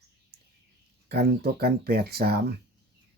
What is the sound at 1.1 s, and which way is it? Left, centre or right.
Speech, right.